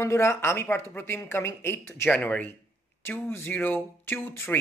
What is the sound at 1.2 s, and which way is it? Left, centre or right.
Speech, left.